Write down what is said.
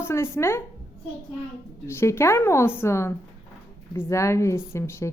Olsun ismi? Şeker. Şeker mi olsun? Güzel bir isim. Şeker.